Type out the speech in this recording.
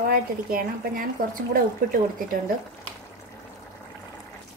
കുറവായിട്ടിരിക്കുകയാണ്. അപ്പം ഞാൻ കുറച്ചും കൂടെ ഉപ്പിട്ട് കൊടുത്തിട്ടുണ്ട്.